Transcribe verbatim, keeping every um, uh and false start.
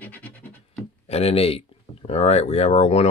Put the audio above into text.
And an eight. All right, we have our one.